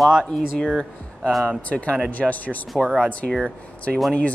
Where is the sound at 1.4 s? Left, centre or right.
Left.